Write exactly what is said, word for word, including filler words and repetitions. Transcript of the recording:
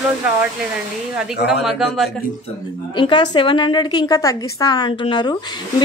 Blouse రావట్లేదండి, అది కూడా మగ్గం వర్క్. తగ్గిస్తాం మేము. ఇంకా సెవెన్ హండ్రెడ్కి ఇంకా తగ్గిస్తా అని అంటున్నారు.